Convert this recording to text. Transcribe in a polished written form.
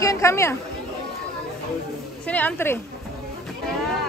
Come here. Sini antri.